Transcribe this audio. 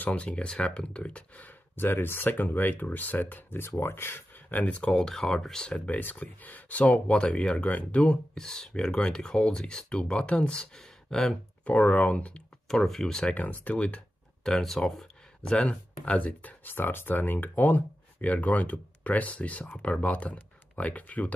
Something has happened to it. There is second way to reset this watch, and it's called hard reset basically. So what we are going to do is we are going to hold these two buttons for a few seconds till it turns off. Then as it starts turning on, we are going to press this upper button like a few